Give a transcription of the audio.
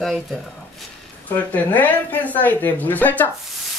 사이드. 그럴 때는 팬 사이드에 물 살짝!